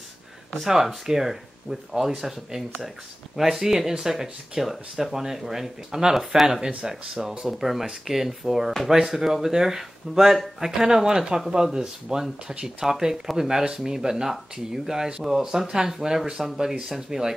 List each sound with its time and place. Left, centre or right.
0.6 s speech: centre; by 7.2 s right
7.4 s speech: centre